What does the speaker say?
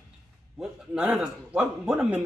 Mbona?